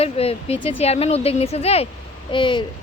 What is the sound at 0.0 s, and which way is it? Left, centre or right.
Speech, left.